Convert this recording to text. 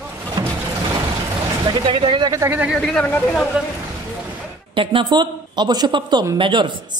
টেকনাফত অবসরপ্রাপ্ত মেজর।